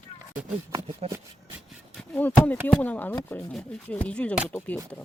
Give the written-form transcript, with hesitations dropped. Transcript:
오늘 밤에 비 오고 나면 안 올 거야, 이제. 일주일, 2주일 정도 또 비 없더라고.